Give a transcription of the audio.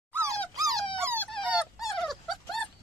(no speech)